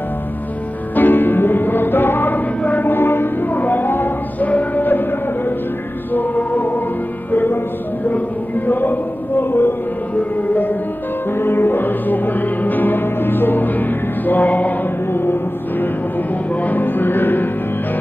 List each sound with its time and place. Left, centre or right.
0.9 s music: left
6.1 s choir: left
7.2 s music: left
8.1 s a sound: left
9.4 s music: left
10.5 s music: left
11.3 s music: left
16.6 s music: left